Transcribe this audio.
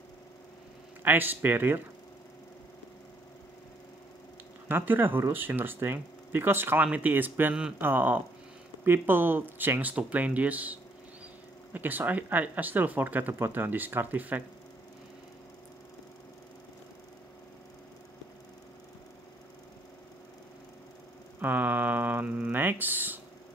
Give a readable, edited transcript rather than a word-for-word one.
Ice Barrier. Naturia Horus, interesting. Because Calamity is banned, people change to playing this. Okay, so I still forget about this card effect. Next.